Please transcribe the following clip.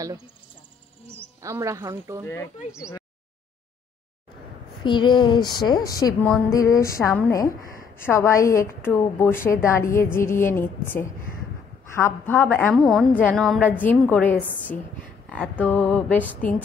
আমরা হান্টন। ফিরে এসে শিব মন্দিরের সামনে সবাই একটু বসে দাঁড়িয়ে জিরিয়ে নিচ্ছে। হাবভাব এমন যেন আমরা জিম করে এসেছি। এত বেশ 3।